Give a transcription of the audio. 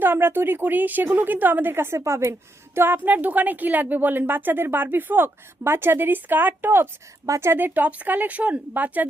আমরা তৈরি করি, সেগুলো কিন্তু আমাদের কাছে পাবেন। তো আপনার দোকানে কি লাগবে বলেন? বাচ্চাদের বারবি ফ্রক, বাচ্চাদের স্কার্ট টপস, বাচ্চাদের টপস কালেকশন, বাচ্চাদের।